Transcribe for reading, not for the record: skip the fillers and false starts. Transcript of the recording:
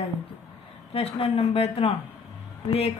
હતું. પ્રશ્ન નંબર 3, લેખ.